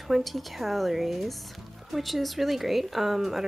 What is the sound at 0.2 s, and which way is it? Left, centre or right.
Speech, centre.